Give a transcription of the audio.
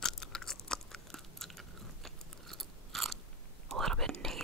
A little bit.